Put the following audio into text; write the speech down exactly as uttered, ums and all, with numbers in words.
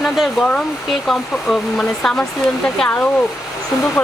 আপনাদের গরমকে কমফোর্ট, মানে সামার সিজনটাকে আরও সুন্দর করে।